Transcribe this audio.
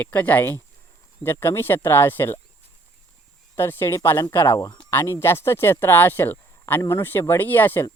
एकच आहे, जर कमी क्षेत्र असेल तर शेळीपालन करावं आणि जास्त क्षेत्र असेल आणि मनुष्यबळही असेल.